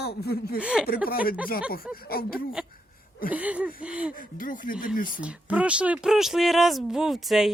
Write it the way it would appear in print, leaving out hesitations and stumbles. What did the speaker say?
Приправить запах, а вдруг не донесу. Прошлый раз був цей.